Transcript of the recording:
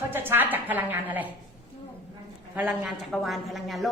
เขาจะชาร์จจากพลังงานอะไร พลังงานจักรวาลพลังงานโลก